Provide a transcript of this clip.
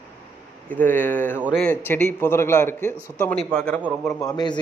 இது ஒரே செடி புதர்களாக இருக்குது. சுத்தம் பண்ணி பார்க்குறப்ப ரொம்ப ரொம்ப அமேசிங்.